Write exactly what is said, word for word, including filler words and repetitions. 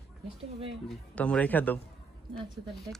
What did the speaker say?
মিষ্টি হবে। তো আমরা রেখে দাও। আচ্ছা তাহলে।